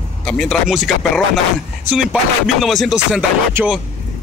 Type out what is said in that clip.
También trae música perrona. Es un Impala de 1968.